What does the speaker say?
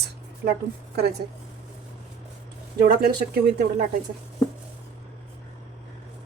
लाटून करायचं आहे. जेवढं आपल्याला शक्य होईल तेवढं लाटायचं आहे.